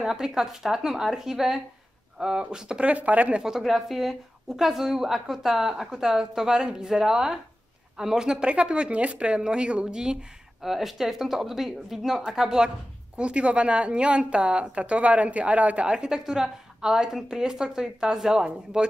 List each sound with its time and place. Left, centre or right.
0.0 s a woman's voice: centre
2.8 s a woman's voice: right
3.4 s a woman's voice: centre
8.5 s speech: right
10.6 s a woman's voice: centre
13.2 s a woman's voice: right